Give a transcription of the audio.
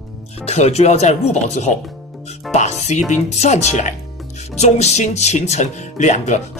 可就要在入堡之后，把 C 兵站起来，忠心勤诚两个。